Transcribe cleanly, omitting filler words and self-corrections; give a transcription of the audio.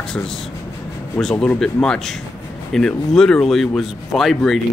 Boxes was a little bit much, and it literally was vibrating.